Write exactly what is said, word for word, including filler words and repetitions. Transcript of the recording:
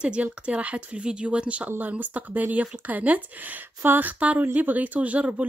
ديال الاقتراحات في الفيديوهات ان شاء الله المستقبلية في القناة، فاختاروا اللي بغيتو، جربوا.